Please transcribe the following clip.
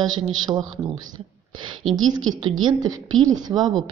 Даже не шелохнулся. Индийские студенты впились в Аву.